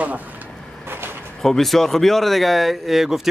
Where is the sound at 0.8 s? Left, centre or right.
Right.